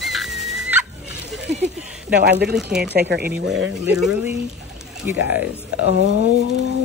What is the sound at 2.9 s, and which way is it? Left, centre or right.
Speech, right.